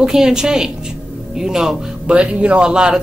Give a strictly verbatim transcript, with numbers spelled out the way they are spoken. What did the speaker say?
Can change, you know, but, you know, a lot of